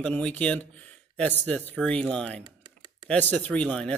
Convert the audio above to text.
Weekend. That's the 3 line. That's the 3 line.